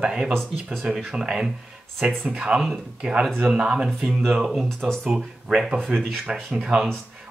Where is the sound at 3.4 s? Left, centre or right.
Right.